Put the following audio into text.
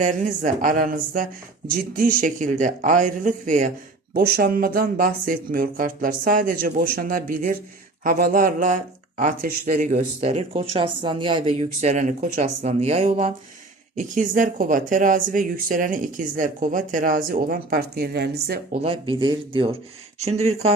Partnerlerinizle aranızda ciddi şekilde ayrılık veya boşanmadan bahsetmiyor kartlar. Sadece boşanabilir havalarla ateşleri gösterir. Koç aslan yay ve yükseleni koç aslanı yay olan, ikizler kova terazi ve yükseleni ikizler kova terazi olan partnerlerinize olabilir diyor. Şimdi bir